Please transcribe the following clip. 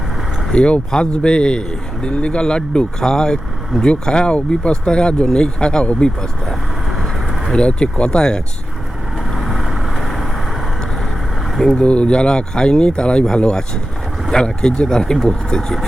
এও ফাঁসবে। দিল্লি কা লাড্ডু খা, जो খায়া ও भी পস্তায়া, जो নেই খায়া ও भी পস্তায়া, এটা হচ্ছে কথায় আছে। কিন্তু যারা খায়নি তারাই ভালো আছে, যারা খেয়েছে তারাই বসতেছে।